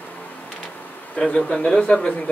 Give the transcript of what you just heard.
Tras su escandalosa presentación.